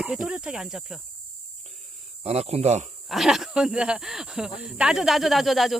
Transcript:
왜 또렷하게 안 잡혀? 아나콘다. 아나콘다. 놔줘, 놔줘, 놔줘, 놔줘.